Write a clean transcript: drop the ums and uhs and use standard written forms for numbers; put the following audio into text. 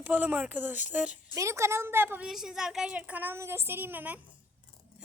Yapalım arkadaşlar. Benim kanalımda yapabilirsiniz arkadaşlar. Kanalımı göstereyim hemen.